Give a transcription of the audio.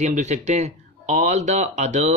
हम लिख सकते हैं all the other.